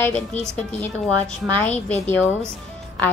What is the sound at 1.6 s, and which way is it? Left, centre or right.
Speech, centre.